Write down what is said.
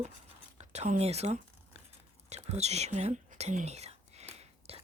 정해서 접어주시면 됩니다. 자,